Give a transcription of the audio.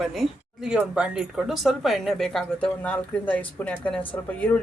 ಬನ್ನಿ. ಮೊದಲಿಗೆ ಒಂದು ಬಾಣಲಿ ಇಟ್ಕೊಂಡು ಸ್ವಲ್ಪ ಎಣ್ಣೆ ಬೇಕಾಗುತ್ತೆ, ಒಂದು 4ರಿಂದ 5 ಸ್ಪೂನ್. ಯಾಕಂದರೆ ಸ್ವಲ್ಪ ಈರುಳ್ಳಿ.